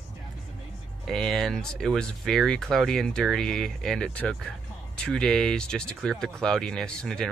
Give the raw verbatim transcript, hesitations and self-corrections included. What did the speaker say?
And it was very cloudy and dirty, and it took two days just to clear up the cloudiness, and it didn't.